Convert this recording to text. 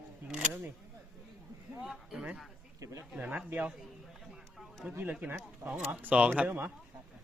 ยิงแล้วนี่ ใช่ไหม เหลือนัดเดียว เมื่อกี้เหลือกี่นัดสองเหรอ สองครับ เดิมเหรอ?